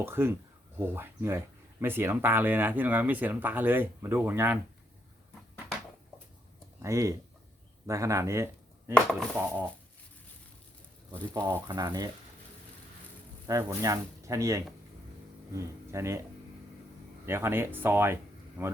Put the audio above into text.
ครึ่งโอ้โหเหนื่อย ไม่เสียน้ำตาเลยนะ ที่ทำงานไม่เสียน้ำตาเลย มาดูผลงาน นี่ ได้ขนาดนี้ นี่ตัวที่ปอกออก ตัวที่ปอกออกขนาดนี้ ได้ผลงานแค่นี้เอง นี่แค่นี้ เดี๋ยวคราวนี้ซอยมา